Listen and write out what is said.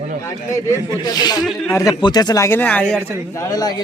अरे, त्या पोत्याचं लागेल ना, आळी अडचण.